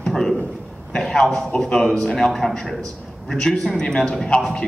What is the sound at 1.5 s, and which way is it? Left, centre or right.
Speech, left.